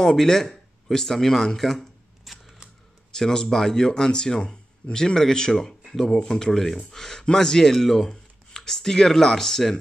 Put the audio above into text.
Mobile, questa mi manca, se non sbaglio, anzi no, mi sembra che ce l'ho, dopo controlleremo. Masiello, Stiger Larsen,